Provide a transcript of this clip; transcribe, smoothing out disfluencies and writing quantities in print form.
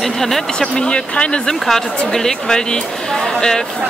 Internet. Ich habe mir hier keine SIM-Karte zugelegt, weil die